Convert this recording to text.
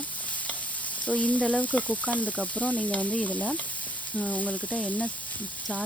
So இந்த அளவுக்கு cook ஆனதுக்கப்புறம் நீங்கள் வந்து இதில் உங்கள்கிட்ட என்ன சாஸ்.